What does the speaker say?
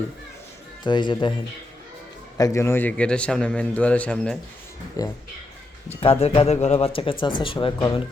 তো এই যে দেখেন একজন ওই যে গেটের সামনে, মেন দুয়ারের সামনে। কাদের কাদের ঘরে বাচ্চা কাচ্চা আছে সবাই কমেন্ট।